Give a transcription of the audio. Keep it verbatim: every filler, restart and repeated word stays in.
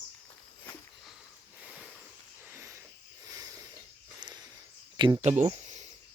Kintab oh.